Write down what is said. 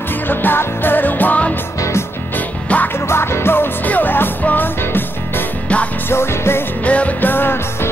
Feel about 31. I can rock and roll and still have fun. I can show you things you never done.